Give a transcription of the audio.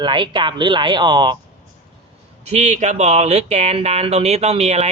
ไหลกลับหรือไหลออก ที่กระบอกหรือแกนดันตรงนี้ต้องมีอะไร